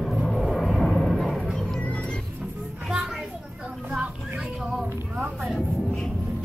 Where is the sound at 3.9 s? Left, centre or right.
Centre.